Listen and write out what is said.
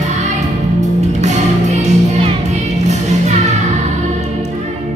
Get rich tonight.